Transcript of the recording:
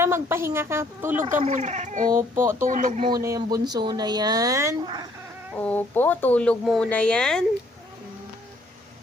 Magpahinga ka. Tulog ka muna. Opo, tulog muna yung bunso na yan. Opo, tulog muna yan.